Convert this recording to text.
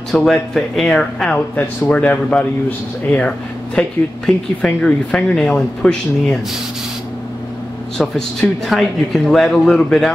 To let the air out, that's the word everybody uses, air. Take your pinky finger, your fingernail, and push in the end. So if it's too tight, you can let a little bit out.